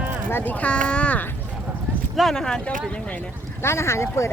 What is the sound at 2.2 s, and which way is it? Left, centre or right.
Speech, centre.